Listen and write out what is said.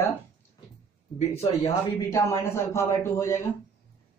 Sorry यहाँ भी beta minus alpha by 2 हो जाएगा।